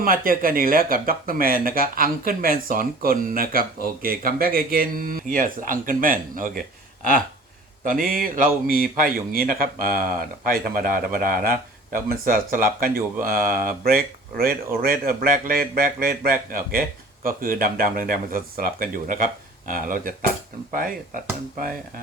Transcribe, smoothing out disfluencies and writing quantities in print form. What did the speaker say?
มาเจอกันอีกแล้วกับดรแมนนะครับ Uncle Man สอนกลนะครับโอเค come back again, yes, Uncle Man. โอเคอ่ะตอนนี้เรามีไพ่อย่างนี้นะครับไพ่ธรรมดาธรรมดานะแล้วมันสลับกันอยู่black red red black red black red black โอเคก็คือดำดำแดงแดงมันสลับกันอยู่นะครับเราจะตัดมันไปตัดมันไป